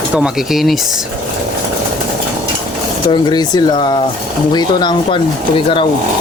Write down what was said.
Ito makikinis. Ito yung grizzle, mojito ng kwan, Tuguegarao.